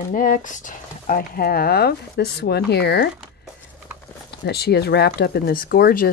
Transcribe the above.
Next, I have this one here that she has wrapped up in this gorgeous